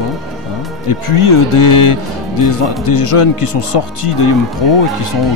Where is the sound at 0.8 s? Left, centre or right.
Left.